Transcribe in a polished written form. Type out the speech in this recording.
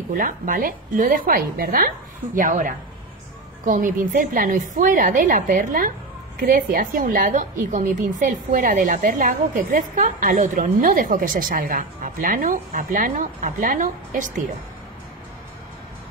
¿Vale? Lo dejo ahí, ¿verdad? Y ahora, con mi pincel plano y fuera de la perla, crece hacia un lado y con mi pincel fuera de la perla hago que crezca al otro. No dejo que se salga. Aplano, aplano, aplano, estiro.